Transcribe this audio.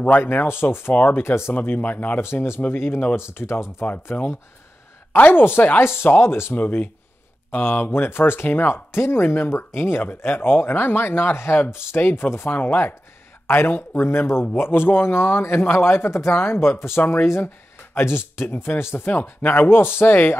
Right now so far, because some of you might not have seen this movie, even though it's a 2005 film. I will say I saw this movie when it first came out. Didn't remember any of it at all, and I might not have stayed for the final act. I don't remember what was going on in my life at the time, but for some reason, I just didn't finish the film. Now, I will say